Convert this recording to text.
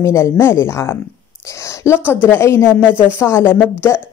من المال العام. لقد رأينا ماذا فعل مبدأ.